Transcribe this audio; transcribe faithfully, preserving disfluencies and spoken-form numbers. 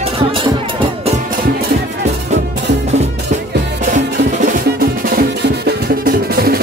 (no speech)